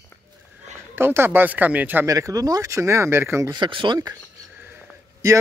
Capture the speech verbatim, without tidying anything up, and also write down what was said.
Então tá basicamente a América do Norte, né? A América Anglo-Saxônica. E a